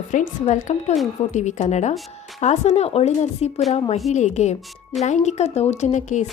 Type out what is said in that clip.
Friends, welcome to Info TV Kannada. Hassan Holenarasipura ಮಹಿಳೆಗೆ ಲೈಂಗಿಕ ದೌರ್ಜನ್ಯ ಕೇಸ್.